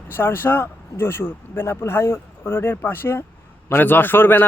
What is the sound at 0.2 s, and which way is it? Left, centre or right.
A man's voice, left.